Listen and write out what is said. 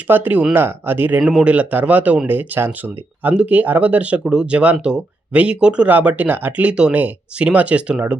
పుష్ప 3 ఉన్నా అది 2-3 ఏళ్ల తర్వాత ఉండే ఛాన్స్ ఉంది. అందుకే అరవ దర్శకుడు జవాన్తో 1000 కోట్లు రాబట్టిన అట్లీతోనే సినిమా చేస్తున్నాడు.